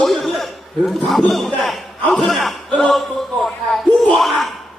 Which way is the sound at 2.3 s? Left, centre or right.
Centre.